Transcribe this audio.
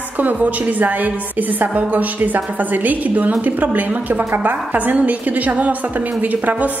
Como eu vou utilizar eles, esse sabão eu gosto de utilizar pra fazer líquido, não tem problema que eu vou acabar fazendo líquido e já vou mostrar também um vídeo pra vocês.